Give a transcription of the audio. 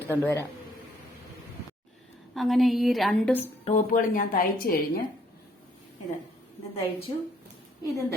എടുത്തോണ്ട് വരാം. അങ്ങനെ ഈ രണ്ട് ടോപ്പുകളും ഞാൻ തയ്ച്ചു കഴിഞ്ഞ് ഇത് തയ്ച്ചു, ഇതും.